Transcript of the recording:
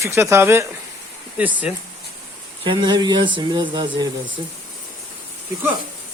Fikret abi içsin. Kendine bir gelsin, biraz daha zehirlensin. Fiko.